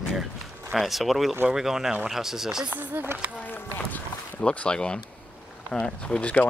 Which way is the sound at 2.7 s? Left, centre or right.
Right.